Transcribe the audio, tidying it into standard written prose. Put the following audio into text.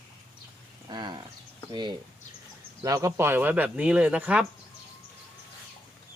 นี่ เราก็ปล่อยไว้แบบนี้เลยนะครับ